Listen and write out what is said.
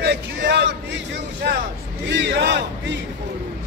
کیان می‌جوشد، ایران می‌خروشد.